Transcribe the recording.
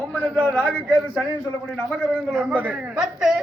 9 என்றால் ராகு கேது சனின்னு சொல்லக்கூடிய நவகிரகங்கள் 9. 10.